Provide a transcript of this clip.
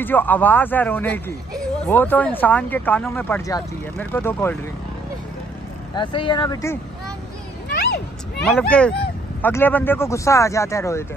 जो आवाज़ है रोने की वो तो इंसान के कानों में पड़ जाती है। मेरे को दो कोल्ड ड्रिंक। ऐसे ही है ना बेटी, मतलब कि अगले बंदे को गुस्सा आ जाता है रोए तो।